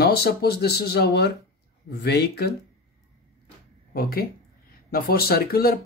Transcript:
Now suppose this is our vehicle. Okay. Now for circular